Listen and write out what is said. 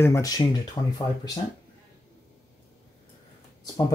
Really much change at 25%. Let's bump